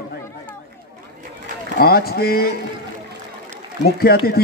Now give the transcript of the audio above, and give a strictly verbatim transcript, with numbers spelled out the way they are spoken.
आज के मुख्य अतिथि।